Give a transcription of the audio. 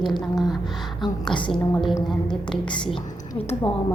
Na nga ang kasinungalingan ni Trixie. Ito po ang